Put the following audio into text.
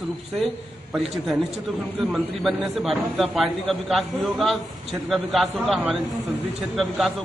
रूप से परिचित है। निश्चित रूप से उनके मंत्री बनने से भारतीय जनता पार्टी का विकास भी होगा, क्षेत्र का विकास होगा, हमारे संसदीय क्षेत्र का विकास होगा।